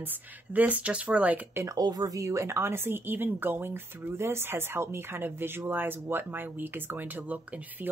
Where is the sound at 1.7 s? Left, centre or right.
Right.